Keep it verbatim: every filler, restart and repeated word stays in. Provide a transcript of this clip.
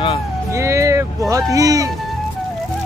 ये बहुत ही।